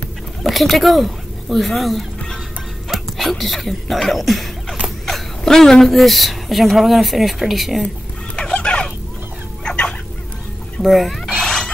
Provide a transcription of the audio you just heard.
Why can't I go? Oh, finally. I hate this game. No, I don't. When I'm done with this, which I'm probably gonna finish pretty soon. Bruh.